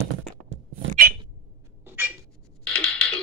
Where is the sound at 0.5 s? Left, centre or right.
Right.